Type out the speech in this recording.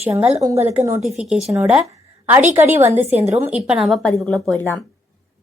விஷயங்கள் உங்களுக்கு நோட்டிஃபிகேஷனோட அடிக்கடி வந்து சேர்ந்துரும். இப்போ நம்ம பதிவுக்குள்ளே போயிடலாம்.